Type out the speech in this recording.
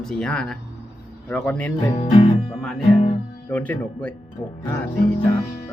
4 5นะ เราก็เน้นไป ประมาณนี้โดนเส้น6ด้วย6 5 4 3